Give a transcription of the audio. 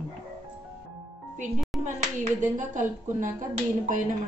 పిండిని మనం ఈ విధంగా కలుపుకున్నాక దీనిపైన